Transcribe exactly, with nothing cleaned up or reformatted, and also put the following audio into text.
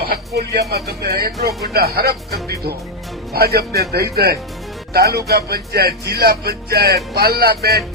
હકબોલિયામાં તમે એકલો ગુંડા હરફ કરી દીધો, ભાજપને દઈ દે. તાલુકા પંચાયત, જિલ્લા પંચાયત, પાર્લામેન્ટ.